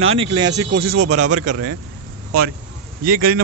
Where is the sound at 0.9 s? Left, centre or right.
Right.